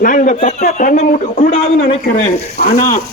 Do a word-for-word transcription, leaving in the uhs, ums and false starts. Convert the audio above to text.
நான் இந்த தப்பை பண்ண கூடாதுன்னு நினைக்கிறேன். ஆனா.